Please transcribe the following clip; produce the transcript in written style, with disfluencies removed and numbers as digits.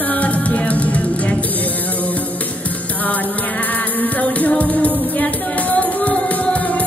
Zorn jiem yaac ziouc, zorn nyaanh zoux nyungc yaac duqv.